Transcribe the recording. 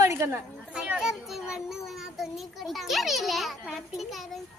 പഠിക്കുന്ന. പച്ചർച്ചി മണ്ണ് വീണാ തുന്നിക്കൊട്ടാൻ. എനിക്കറിയില്ലേ.